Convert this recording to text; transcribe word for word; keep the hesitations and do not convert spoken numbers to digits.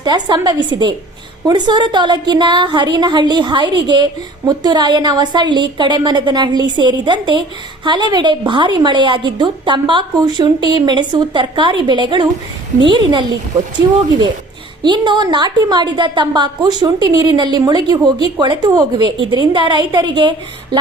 ಸಂಭವಿಸಿದೆ. ಹುಣಸೂರು ತಾಲೂಕಿನ ಹರಿನಹಳ್ಳಿ, ಹೈರಿಗೆ, ಮುತ್ತುರಾಯನ ಹೊಸಳ್ಳಿ, ಕಡೆಮನಗನಹಳ್ಳಿ ಸೇರಿದಂತೆ ಹಲವೆಡೆ ಭಾರಿ ಮಳೆಯಾಗಿದ್ದು, ತಂಬಾಕು, ಶುಂಠಿ, ಮೆಣಸು, ತರಕಾರಿ ಬೆಳೆಗಳು ನೀರಿನಲ್ಲಿ ಕೊಚ್ಚಿ ಹೋಗಿವೆ. ಇನ್ನು ನಾಟಿ ಮಾಡಿದ ತಂಬಾಕು, ಶುಂಠಿ ನೀರಿನಲ್ಲಿ ಮುಳುಗಿ ಹೋಗಿ ಕೊಳೆತು ಹೋಗಿವೆ. ಇದರಿಂದ ರೈತರಿಗೆ.